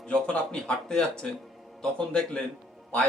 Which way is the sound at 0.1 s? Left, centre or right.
Left.